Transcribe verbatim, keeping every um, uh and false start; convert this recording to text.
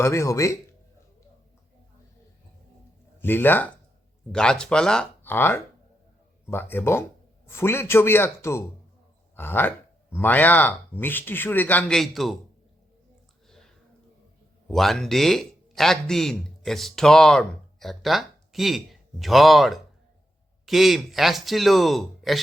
হবে? লীলা গাছপালা আর বা এবং ফুলের ছবি আঁকতো আর মায়া মিষ্টি সুরে গান গাইতো। ওয়ান ডে, একদিন, এ স্টর্ম, একটা কি ঝড়, কেম, আসছিল।